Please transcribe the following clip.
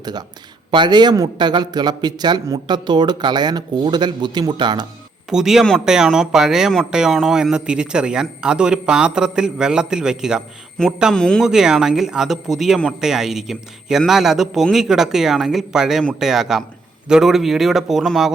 പഴയ മുട്ടകൾ തിളപ്പിച്ചാൽ മുട്ടത്തോട് കളയാൻ കൂടുതൽ ബുദ്ധിമുട്ടാണ്. പുതിയ മുട്ടയാണോ പഴയ മുട്ടയാണോ എന്ന് തിരിച്ചറിയാൻ അതൊരു പാത്രത്തിൽ വെള്ളത്തിൽ വയ്ക്കുക. മുട്ട മുങ്ങുകയാണെങ്കിൽ അത് പുതിയ മുട്ടയായിരിക്കും. എന്നാൽ അത് പൊങ്ങിക്കിടക്കുകയാണെങ്കിൽ പഴയ മുട്ടയാകാം. ഇതോടുകൂടി വീഡിയോയുടെ പൂർണ്ണമാകുന്നു.